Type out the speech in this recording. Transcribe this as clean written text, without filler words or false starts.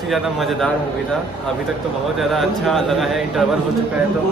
ज़्यादा मज़ेदार मूवी था, अभी तक तो बहुत ज़्यादा अच्छा लगा है। इंटरवल हो चुका है तो।